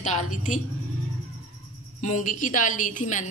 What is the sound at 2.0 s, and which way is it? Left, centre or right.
A woman's voice, left.